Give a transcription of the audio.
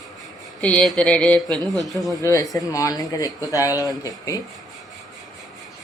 Tea అయితే ready అయిపోయింది. కొంచెం కొంచెం వేసాను, మార్నింగ్ అది ఎక్కువ తాగలేమని చెప్పి.